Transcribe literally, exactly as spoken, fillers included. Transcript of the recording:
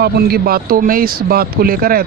आप उनकी बातों में इस बात को लेकर।